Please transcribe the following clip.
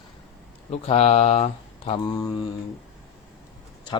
ลูกค้าทำ ชัด